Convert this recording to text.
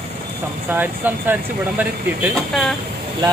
സംസാരിച്ച് സംസാരിച്ച് ഇവിടം വരെ എത്തിയിട്ട്.